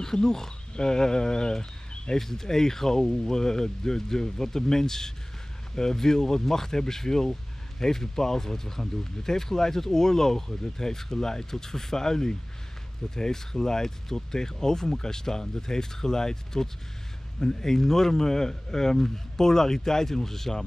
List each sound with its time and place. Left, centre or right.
0.0 s speech: centre